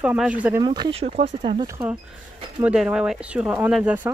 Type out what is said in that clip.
Format, je vous avais montré, je crois, c'était un autre modèle, ouais, en Alsace.